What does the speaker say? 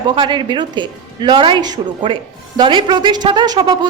ব্যবহারের বিরুদ্ধে লড়াই শুরু করে। দলের প্রতিষ্ঠাতা সভাপতি।